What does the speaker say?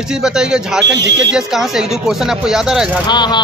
चीज बताइए, Jharkhand GK GS कहाँ से, एक दो क्वेश्चन आपको याद आ रहा है झारखंड? हाँ।